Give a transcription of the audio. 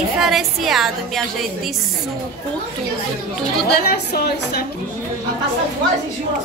Diferenciado, minha gente, de suco, tudo, tudo. Olha só isso aqui.